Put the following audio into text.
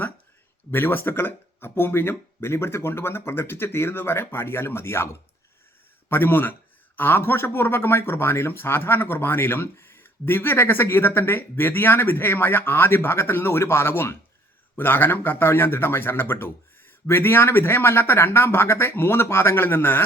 ബലിവസ്തുക്കൾ അപ്പവും വീഞ്ഞും ബലിപീഠത്തിൽ കൊണ്ടുവന്ന് പ്രതിഷ്ഠിച്ച് തീരുന്നതുവരെ പാടിയാലും മതിയാകും. 13. ആഘോഷപൂർവകമായ കുർബാനയിലും സാധാരണ കുർബാനയിലും ദിവ്യരഹസ്യ ഗീതത്തിന്റെ വ്യതിയാന വിധേയമായ ആദ്യ ഭാഗത്തിൽ നിന്ന് ഒരു പാദവും, ഉദാഹരണം കർത്താവിൽ ഞാൻ ദൃഢമായി ശരണപ്പെട്ടു, വ്യതിയാന വിധേയമല്ലാത്ത രണ്ടാം ഭാഗത്തെ 3 പാദങ്ങളിൽ നിന്ന്.